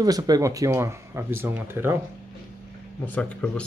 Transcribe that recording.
Deixa eu ver se eu pego aqui a visão lateral. Vou mostrar aqui pra vocês.